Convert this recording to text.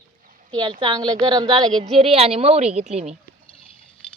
तेल चांगलं गरम झालं की जिरी आणि मोहरी घेतली मी.